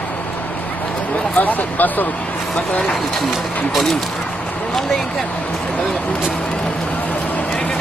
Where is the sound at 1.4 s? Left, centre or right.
Left.